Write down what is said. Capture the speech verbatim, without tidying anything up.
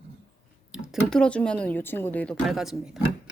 등 틀어주면은 이 친구들이 또 밝아집니다.